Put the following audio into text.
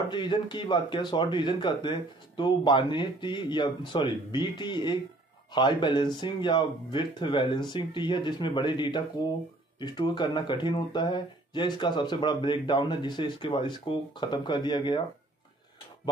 Division की बात करें, शॉर्ट डिवीजन करते हैं तो बाइनरी ट्री या sorry B tree एक हाई बैलेंसिंग या width balancing tree है जिसमें बड़े डेटा को स्टोर करना कठिन होता है। यह इसका सबसे बड़ा ब्रेकडाउन है जिसे इसके बाद इसको ख़त्म कर दिया गया।